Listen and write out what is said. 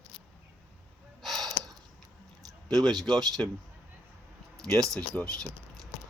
Byłeś gościem, jesteś gościem.